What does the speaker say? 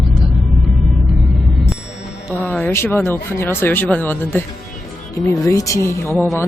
와, 10시 반에 오픈이라서 10시 반에 왔는데 이미 waiting이 어마어마한.